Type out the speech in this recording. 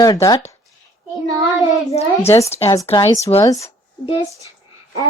That In order that just as Christ was just.